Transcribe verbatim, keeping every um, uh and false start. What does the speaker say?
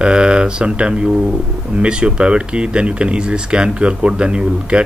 Uh, sometime you miss your private key, then you can easily scan Q R code, then you will get.